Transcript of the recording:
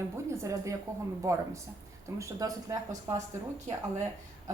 Майбутнє, заради якого ми боремося. Тому що досить легко скласти руки, але